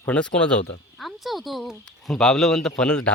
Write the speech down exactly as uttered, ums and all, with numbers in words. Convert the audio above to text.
फणस कोणाचा होता? आमचा होतो. बाबलं म्हणतं फणस.